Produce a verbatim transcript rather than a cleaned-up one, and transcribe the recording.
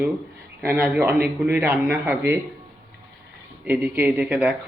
কারণ আজকে অনেকগুলোই রান্না হবে। এদিকে এদিকে দেখো।